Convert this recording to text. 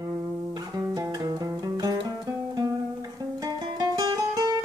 (no speech)